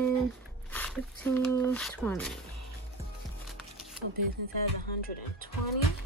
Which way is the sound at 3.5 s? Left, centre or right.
Centre.